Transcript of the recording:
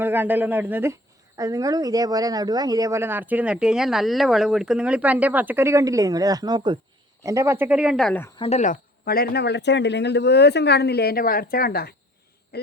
നിങ്ങൾ കണ്ടല്ലോ നടുന്നത്. അത് നിങ്ങളും ഇതേപോലെ നടുക. ഇതേപോലെ നിറച്ചിട്ട് നട്ട് കഴിഞ്ഞാൽ നല്ല വിളവ് എടുക്കും. നിങ്ങളിപ്പോൾ എന്റെ പച്ചക്കറി കണ്ടില്ലേ? നിങ്ങൾ നോക്ക്, എന്റെ പച്ചക്കറി കണ്ടല്ലോ, വളരുന്ന വളർച്ച കണ്ടില്ലേ? നിങ്ങൾ ദിവസം കാണുന്നില്ലേ എന്റെ വളർച്ച കണ്ടാ?